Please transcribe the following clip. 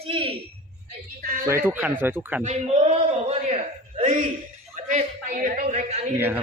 ที่ไอ้กีตาร์ สวยทุกคัน สวยทุกคัน ไปโม้บอกว่าเนี่ยเฮ้ยประเทศไทยเนี่ยต้องรายการนี้ เนี่ยครับ